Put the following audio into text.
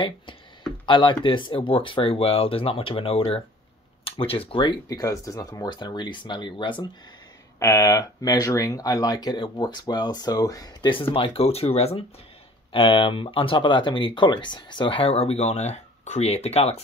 I like this, it works very well. There's not much of an odor, which is great because there's nothing worse than a really smelly resin. Measuring, I like it, it works well. So this is my go-to resin. On top of that, then we need colors. So how are we gonna create the galaxy?